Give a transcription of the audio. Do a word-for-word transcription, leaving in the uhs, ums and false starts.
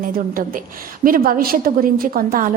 అనేది ఉంటుంది. మీరు భవిష్యత్తు గురించి కొంత ఆలో.